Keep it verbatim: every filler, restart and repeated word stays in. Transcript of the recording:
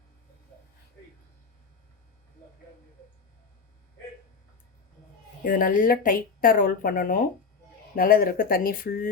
இதை நல்லா டைட்டாக ரோல் பண்ணணும். நல்லா இதில் இருக்க தண்ணி ஃபுல்.